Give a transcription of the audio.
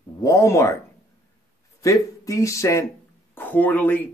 Walmart, 50-cent quarterly